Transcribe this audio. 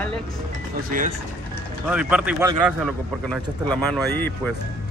Alex. Así es. No, de mi parte igual, gracias, loco, porque nos echaste la mano ahí, pues.